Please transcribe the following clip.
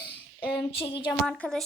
çekeceğim arkadaşlar.